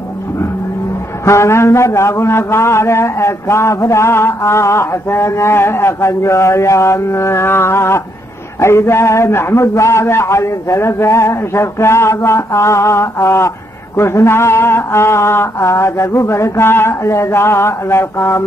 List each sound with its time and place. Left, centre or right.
1.2 s a man's voice: left